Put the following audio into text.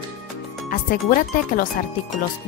Asegúrate que los artículos